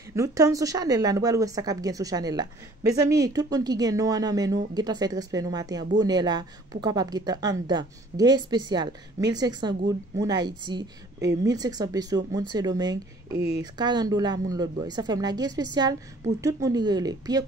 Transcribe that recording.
Nou tann sou chanèl la, nou pral wè sa k ap gen sou chanèl la. Mezanmi, tout moun ki gen non an nan men nou, gentan fè transfè nou maten an bonè la, pou kapab gentan anndan. Gen espesyal, 1500 goud moun Ayiti, 1500 peso moun Sendomeng, e 40 dola moun lòt bò. E sa fè m lage espesyal pou tout moun li rele. Pye.